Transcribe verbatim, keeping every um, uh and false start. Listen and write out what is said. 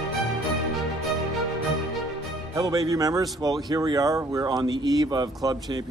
Hello, Bayview members. Well, here we are. We're on the eve of Club Champion.